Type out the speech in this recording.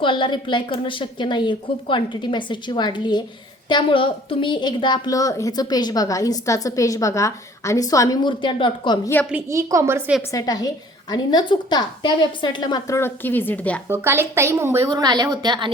कॉलला रिप्लाय करणं शक्य नाही आहे, खूप क्वांटिटी मेसेजची वाढली आहे. त्यामुळं तुम्ही एकदा आपलं ह्याचं पेज बघा, इन्स्टाचं पेज बघा आणि swamimurtya.com ही आपली e-commerce website आहे आणि न चुकता त्या वेबसाईटला मात्र नक्की व्हिजिट द्या. काल एक ताई मुंबईवरून आल्या होत्या आणि.